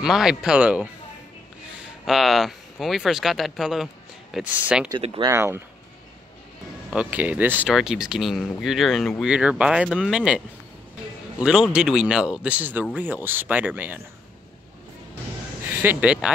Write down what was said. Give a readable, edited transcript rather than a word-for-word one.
MyPillow. When we first got that pillow, it sank to the ground. Okay, this store keeps getting weirder and weirder by the minute. Little did we know, this is the real Spider-Man. Fitbit.